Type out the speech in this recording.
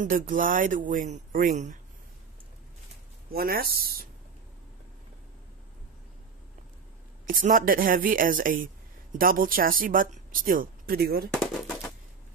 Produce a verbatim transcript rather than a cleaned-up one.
The Glide Wing Ring one S. It's not that heavy as a double chassis, but still pretty good.